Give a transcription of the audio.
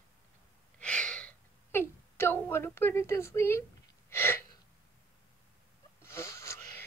I don't want to put her to sleep.